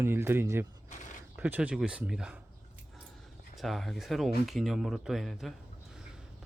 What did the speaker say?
일들이 이제 펼쳐지고 있습니다. 자, 여기 새로 온 기념으로 또 얘네들.